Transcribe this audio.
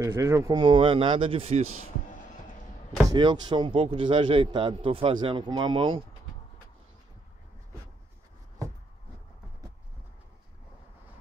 Vejam como não é nada difícil. Se eu que sou um pouco desajeitado, estou fazendo com uma mão.